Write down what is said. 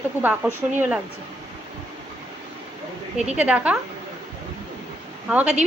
তো খুব আকর্ষণীয় লাগছে। এদিকে দেখা, আমাকে দিবি।